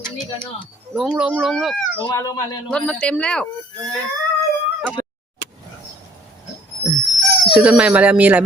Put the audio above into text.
นี่กันเนาะ ลงลงลงลูก ลงมาลงมาเร็วลง รถมาเต็มแล้ว ลงมา ซื้อต้นไม้มาแล้วมีอะไร